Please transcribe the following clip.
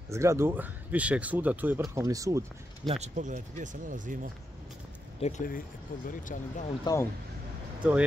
Zgradu Višeg suda, tu je Vrhovni sud. Znači, pogledajte gdje se nalazimo. Rekli bi Podgoričani downtown. To je.